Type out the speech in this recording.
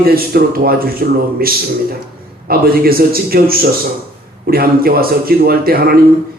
될 수 있도록 도와줄 줄로 믿습니다. 아버지께서 지켜주셔서 우리 함께 와서 기도할 때 하나님,